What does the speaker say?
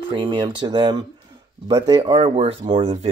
Premium to them, but they are worth more than